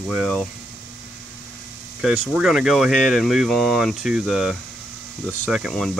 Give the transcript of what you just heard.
Well. Okay, so we're going to go ahead and move on to the second one.